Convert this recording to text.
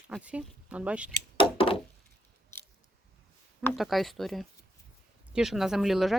А ці, от бачите. Ну, така історія. Ті, що на землі лежать.